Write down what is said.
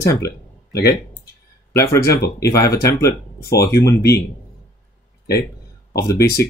Template, okay? Like for example, if I have a template for a human being, okay, of the basic